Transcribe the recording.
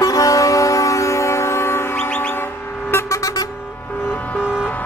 (no speech)